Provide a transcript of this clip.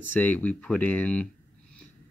Let's say we put in